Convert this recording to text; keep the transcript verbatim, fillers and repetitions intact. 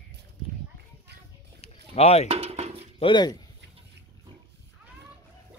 Rồi, tới đi.